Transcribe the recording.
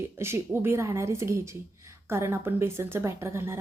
अशी उभी राहणारीच घ्यायची, कारण आपण बेसनचं बॅटर घालणार.